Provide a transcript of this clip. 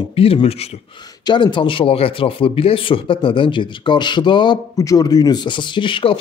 Bir mülkdür. Gəlin tanış olaq ətraflı, bilək söhbət nədən gedir. Qarşıda bu gördüyünüz əsas giriş qapısı.